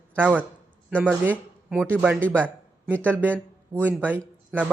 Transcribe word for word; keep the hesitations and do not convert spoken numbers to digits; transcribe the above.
Rawat. Number બે, મોટી બાંડી બાર, મિત્તલબેન ગોવિંદભાઈ.